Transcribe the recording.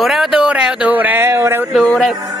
เร็วตูเร็วตูเร็วเร็วตูเร็ว